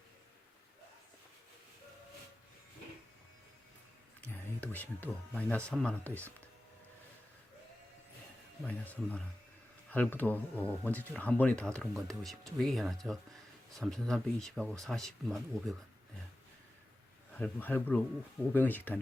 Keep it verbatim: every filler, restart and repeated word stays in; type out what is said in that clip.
예, 여기도 보시면 또 마이너스 삼만 원 또 있습니다. 예, 마이너스 삼만 원. 할부도 어, 원칙적으로 한 번에 다 들어온 건데 보시면 쪼개기 해놨죠. 삼천삼백이십하고 사십만 오백 원. 예. 할부, 할부를 오백 원씩 다.